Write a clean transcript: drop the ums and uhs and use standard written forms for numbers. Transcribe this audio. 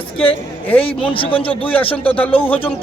আজকে এই মুন্সিগঞ্জ 2 আসন তথা লৌহজং।